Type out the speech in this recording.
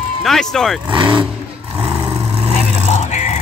Nice start.